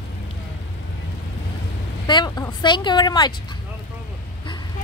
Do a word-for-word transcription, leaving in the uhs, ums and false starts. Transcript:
Thank you very much. Not a problem.